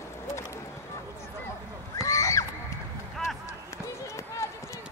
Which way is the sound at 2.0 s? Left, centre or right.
Left.